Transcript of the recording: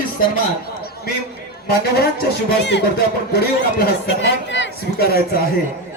सन्मान मी मान्यवरांच्या शुभहस्ते करतोय. आपण पुढे येऊन आपला हा सन्मान स्वीकारायचा आहे.